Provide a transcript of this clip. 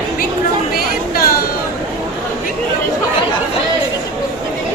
Vikram Betal.